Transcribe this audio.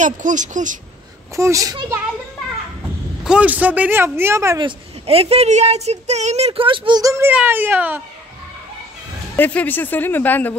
Yap, koş koş. Koş. Efe geldim ben. Koş sobeni yap, niye haber veriyorsun? Efe Rüya çıktı. Emir koş, buldum Rüya'yı. Efe bir şey söyleyeyim mi? Ben de